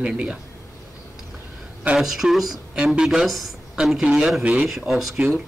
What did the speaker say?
India. Abstruse, ambiguous, unclear, vague, obscure.